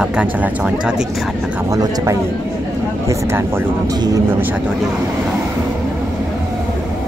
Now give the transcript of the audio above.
การจราจรก็ติดขัดนะครับเพราะรถจะไป เทศกาลบอลลูนที่เมืองชาโตเดนะครับ